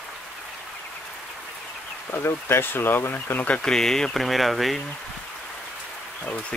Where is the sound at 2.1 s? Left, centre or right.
Left.